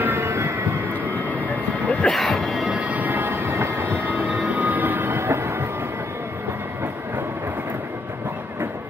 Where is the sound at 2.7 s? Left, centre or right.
Right.